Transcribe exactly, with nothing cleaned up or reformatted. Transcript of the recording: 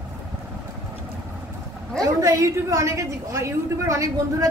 বন্ধুরা, ইউটিউবে অনেকে, ইউটিউবের অনেক বন্ধুরা।